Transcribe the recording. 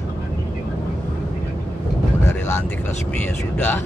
Udah dilantik resmi ya sudah.